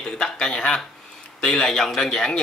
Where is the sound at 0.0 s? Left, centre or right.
Centre.